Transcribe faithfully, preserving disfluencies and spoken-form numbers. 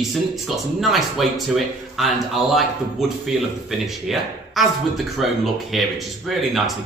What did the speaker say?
Decent, it's got some nice weight to it, and I like the wood feel of the finish here. As with the chrome look here, it's just really nicely